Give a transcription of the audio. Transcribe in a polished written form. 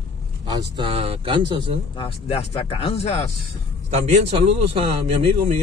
Hasta Kansas, ¿eh? Hasta Kansas. También saludos a mi amigo Miguel.